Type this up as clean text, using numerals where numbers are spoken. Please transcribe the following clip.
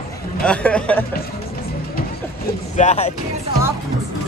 Zach.